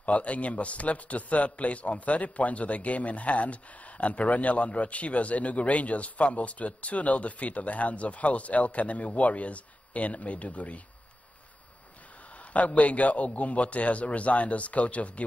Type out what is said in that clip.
While Enyimba slipped to third place on 30 points with a game in hand, and perennial underachievers Enugu Rangers fumbled to a 2-0 defeat at the hands of host El Kanemi Warriors in Maiduguri. Gbenga Ogunbote has resigned as coach of